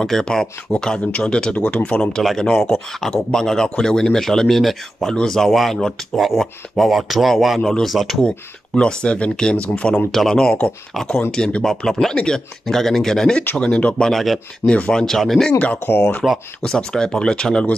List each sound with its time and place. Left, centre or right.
0.0 s a man's voice: centre
1.5 s speech: left
1.8 s a man's voice: centre
8.2 s speech: centre
9.9 s a man's voice: centre
13.6 s speech: left
14.0 s speech: centre
14.7 s speech: left
15.0 s a man's voice: centre
15.6 s speech: left
16.2 s speech: centre
16.6 s a man's voice: centre